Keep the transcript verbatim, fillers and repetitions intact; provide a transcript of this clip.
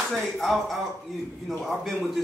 Say, I, I, you, you know, I've been with this.